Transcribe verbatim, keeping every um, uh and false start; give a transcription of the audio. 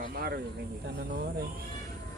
मारो। तन नोरे।